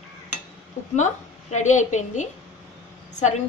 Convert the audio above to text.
Upma ready అయిపోయింది. Serving.